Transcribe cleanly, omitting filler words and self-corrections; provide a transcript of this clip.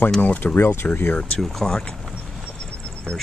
Appointment with the realtor here at 2 o'clock. There.